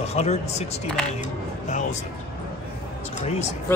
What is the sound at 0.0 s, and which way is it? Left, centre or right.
Speech, left.